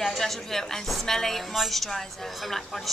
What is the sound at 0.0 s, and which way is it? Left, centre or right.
A woman's voice, centre.